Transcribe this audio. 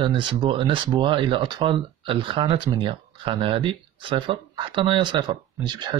نسبها إلى أطفال الخانة 8، الخانة هذه 0، نحط هنايا 0، ما نجيبش حاجة.